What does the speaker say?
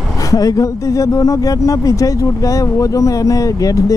गलती से दोनों गेट ना पीछे ही छूट गए। वो जो मैंने गेट।